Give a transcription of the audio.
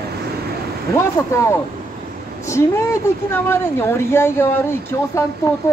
労組と致命的なまでに折り合いが悪い共産党と。